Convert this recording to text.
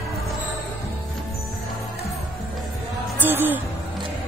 Didi.